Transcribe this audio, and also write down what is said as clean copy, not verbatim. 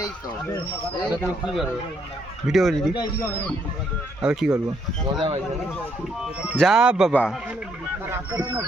Video করে দিদি, আবার কি করবো? যা বাবা।